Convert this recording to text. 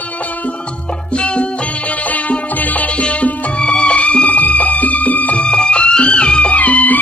(no speech)